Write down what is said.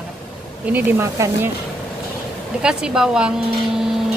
Ini dimakannya dikasih bawang.